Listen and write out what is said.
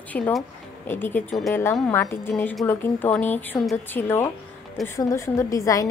ছিল। এদিকে চলে এলাম, মাটির জিনিসগুলো কিন্তু অনেক সুন্দর ছিল। তো সুন্দর সুন্দর ডিজাইন।